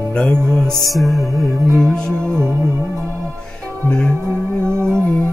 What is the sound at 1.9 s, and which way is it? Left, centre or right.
Music, centre.